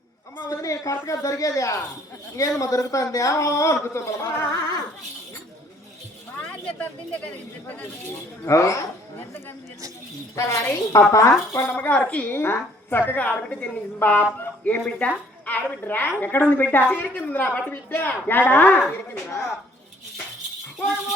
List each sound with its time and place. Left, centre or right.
0.6 s speech: left
6.5 s speech: centre
8.4 s speech: left
10.3 s speech: left
11.7 s a woman's voice: left
12.3 s a woman's voice: left